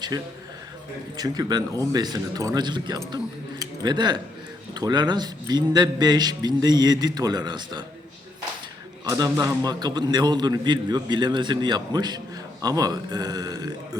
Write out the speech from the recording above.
Çünkü ben 15 sene tornacılık yaptım ve de tolerans binde 5, binde 7 toleransta. Adam daha matkabın ne olduğunu bilmiyor, bilemesini yapmış ama.